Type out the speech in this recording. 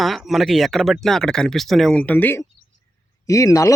మనకి ఎక్కడ పెట్టినా అక్కడ కనిపిస్తూనే ఉంటుంది. ఈ నల్ల.